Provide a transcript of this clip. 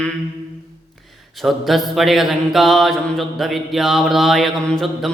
शुद्धस्फटिकसङ्काशं शुद्धविद्याप्रदायकं शुद्धं।